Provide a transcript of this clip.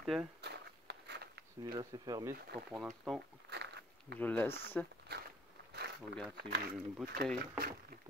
Celui-là c'est fermé, c'est pas pour l'instant. Je laisse. Regarde si j'ai une bouteille.